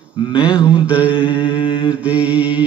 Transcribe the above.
मैं हूँ दर्द।